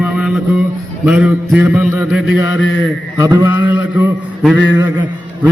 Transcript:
అభిమానులకు మరియు తిరుమల రెడ్డి గారి అభిమానులకు, వివిధ.